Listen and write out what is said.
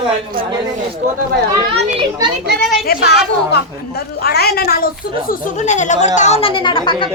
ఏ బాబు, అందరూ ఆడ నాలుగు వస్తున్నారు, చూస్తున్నారు, నేను వెళ్ళగొడతా ఉన్నా. నేను ఆడ పక్క.